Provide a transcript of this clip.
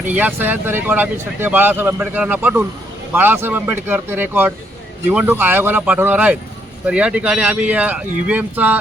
आणि या सह्यांचा रेकॉर्ड आम्ही श्रद्धेय बाळासाहेब आंबेडकरांना पाठवून बाळासाहेब आंबेडकर ते रेकॉर्ड निवडणूक आयोगाला पाठवणार आहेत. तर या ठिकाणी आम्ही या EVMचा.